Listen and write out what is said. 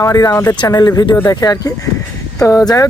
খামারিরা আমাদের চ্যানেলে ভিডিও দেখে আর কি। তো যাই হোক।